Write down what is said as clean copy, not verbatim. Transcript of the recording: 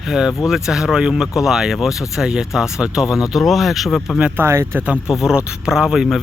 Вулиця Героїв Миколаєва. Ось оце є та асфальтована дорога, якщо ви пам'ятаєте, там поворот вправо, і ми